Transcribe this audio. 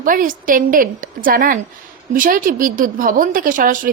Superintendent জানান, বিষয়টি বিদ্যুৎ ভবন থেকে সরাসরি।